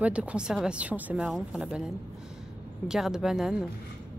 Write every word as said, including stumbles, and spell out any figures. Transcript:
Boîte de conservation, c'est marrant, enfin la banane. Garde banane.